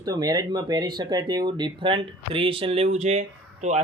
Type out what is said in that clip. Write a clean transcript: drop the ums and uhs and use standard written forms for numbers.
તો મેરેજમાં પહેરી શકાય તેવું ડિફરન્ટ ક્રિએશન લેવું છે તો આ.